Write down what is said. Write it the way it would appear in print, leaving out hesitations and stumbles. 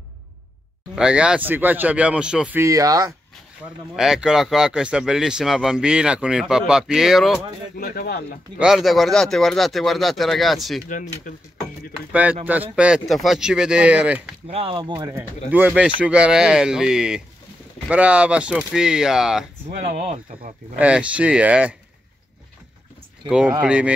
Ragazzi, qua ci abbiamo Sofia. Eccola qua, questa bellissima bambina con il papà Piero. Una cavalla. Guarda, guardate, guardate, guardate ragazzi. Aspetta, aspetta, facci vedere. Brava amore. Due bei sugarelli. Brava Sofia. Due alla volta proprio. Eh sì, eh. Complimenti.